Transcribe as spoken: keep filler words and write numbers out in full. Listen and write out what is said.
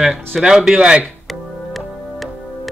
So that would be like.